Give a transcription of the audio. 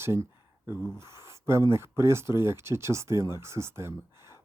В певних пристроях чи частинах системи.